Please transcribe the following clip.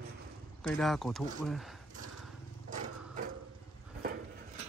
Cây đa cổ thụ.